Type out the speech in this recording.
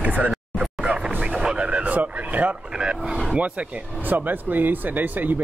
Tell the fuck out. Beat the fuck out of that little So, 1 second. So basically, he said they said you've been.